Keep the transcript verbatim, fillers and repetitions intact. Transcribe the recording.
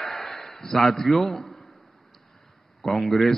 साथियों, कांग्रेस।